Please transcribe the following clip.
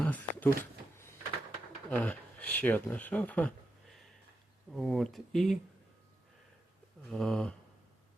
У нас тут ще одна шафа. От, і